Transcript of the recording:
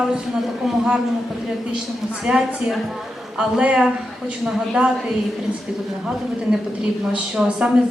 На такому гарному патріотичному святі, але хочу нагадати, і в принципі тут нагадувати не потрібно, що саме